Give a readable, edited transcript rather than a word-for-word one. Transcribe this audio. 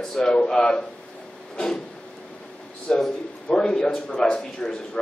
So learning the unsupervised features is